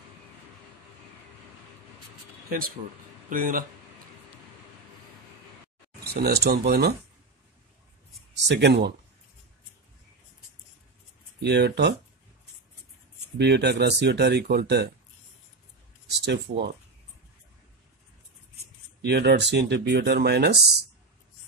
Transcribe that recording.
Hence proved. புரியுதுங்களா? So next வந்து பார்த்தீங்கன்னா second one, A vector B vector cross C vector equal to step 1, A dot C into B vector minus.